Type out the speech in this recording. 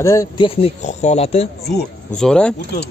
Texnik holati Zo'r. Zo'r.